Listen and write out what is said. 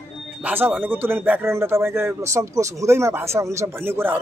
भाषा भनेको तुरन्त व्याकरण र तपाईँको शब्दकोश हुँदैमा भाषा हुन्छ भन्ने कुराहरू।